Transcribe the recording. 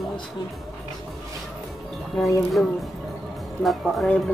Royal Blue. Bapak Royal Blue.